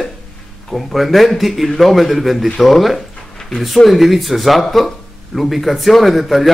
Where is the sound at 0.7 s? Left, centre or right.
Centre.